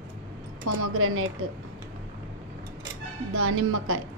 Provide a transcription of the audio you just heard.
Pomegranate, దానిమ్మకాయ.